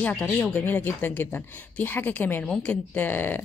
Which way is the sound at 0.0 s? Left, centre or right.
Centre.